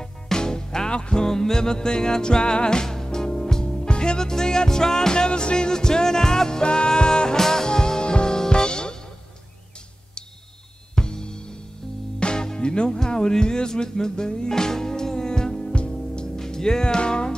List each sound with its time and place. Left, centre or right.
0.0 s music: centre
11.0 s music: centre